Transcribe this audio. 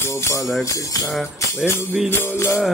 Gopala Krishna வேணுபிலோலா.